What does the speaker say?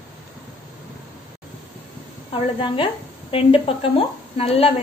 அவ்வளோதாங்க, ரெண்டு பக்கமும் நல்லா.